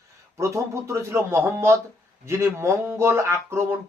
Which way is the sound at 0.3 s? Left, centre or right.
Right.